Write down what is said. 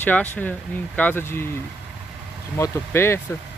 Acha em casa de motopeça.